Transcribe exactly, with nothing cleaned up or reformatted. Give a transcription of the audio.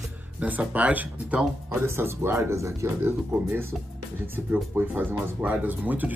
Nessa parte. Então, olha essas guardas aqui, ó, desde o começo a gente se preocupou em fazer umas guardas muito